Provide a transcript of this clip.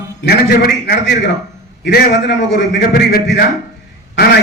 நினைச்சபடி நடத்தி இருக்கிறோம். இதே வந்து நம்மளுக்கு ஒரு மிகப்பெரிய வெற்றி தான். ஆனா